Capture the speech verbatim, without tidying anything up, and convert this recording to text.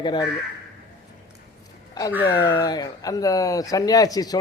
கேட்குறாருங்க. அந்த அந்த சன்னியாசி சொல்.